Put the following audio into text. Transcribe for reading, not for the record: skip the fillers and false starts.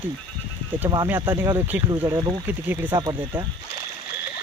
त्याच्यामुळे आम्ही आता निघालो खेकडी उजाडायला. बघू किती खेकडी सापडते त्या.